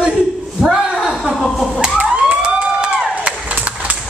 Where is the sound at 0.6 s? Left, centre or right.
Centre.